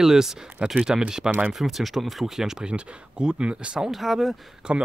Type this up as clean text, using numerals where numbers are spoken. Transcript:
Wireless, natürlich damit ich bei meinem 15-Stunden-Flug hier entsprechend guten Sound habe. Kommen wir